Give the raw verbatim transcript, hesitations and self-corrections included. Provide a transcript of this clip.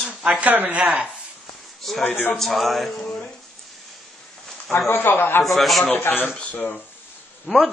I cut them in half. That's how you do a tie. I'm I broke a professional pimp, so.